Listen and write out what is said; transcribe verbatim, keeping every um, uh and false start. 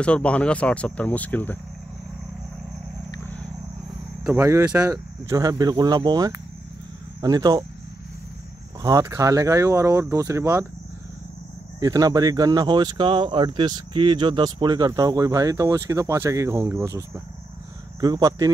और वाहन का साठ सत्तर मुश्किल थे। तो भाई ऐसा जो है बिल्कुल ना बोए, नहीं तो हाथ खा लेगा ये। और और दूसरी बात, इतना बड़ी गन्ना हो इसका अड़तीस की जो दस पूरी करता हो कोई भाई, तो वो इसकी तो पाँच एक होंगी बस उसमें, क्योंकि पत्ती नहीं।